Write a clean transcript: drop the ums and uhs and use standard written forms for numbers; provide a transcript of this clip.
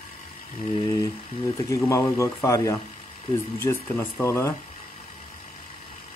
Takiego małego akwaria. To jest 20 na stole.